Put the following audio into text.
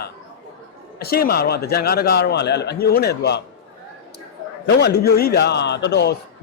အရှိမတော့တကြံကားတကားတော့ကလည်းအဲ့လိုအညှိုးနဲ့သူကလုံးဝလူပြိုကြီးဗျာတော်တော်။